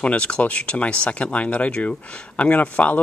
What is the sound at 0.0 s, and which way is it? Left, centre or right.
Speech, left.